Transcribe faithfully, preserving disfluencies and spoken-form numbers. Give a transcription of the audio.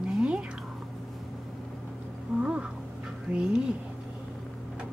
Now. Oh, pretty.